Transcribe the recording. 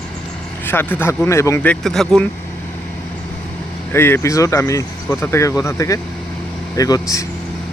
সাথে থাকুন এবং দেখতে থাকুন এই এপিসোড, আমি কোথা থেকে কোথা থেকে এগোচ্ছি।